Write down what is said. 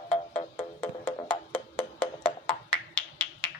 (no speech)